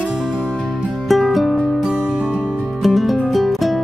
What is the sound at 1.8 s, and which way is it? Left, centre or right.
Music, centre.